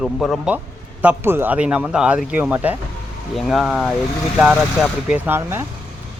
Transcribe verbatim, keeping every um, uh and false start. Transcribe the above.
ரொம்ப ரொம்ப தப்பு. அதை நான் வந்து ஆதரிக்கவே மாட்டேன். எங்கள் எங்கள் வீட்டில் யாராச்சும் அப்படி பேசினாலுமே.